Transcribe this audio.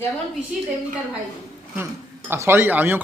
যেমন পিসি তেমনি তার ভাই। আর সরি, আমিও।